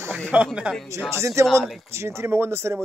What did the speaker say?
Ci sentiremo quando saremo.